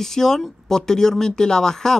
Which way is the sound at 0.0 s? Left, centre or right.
Centre.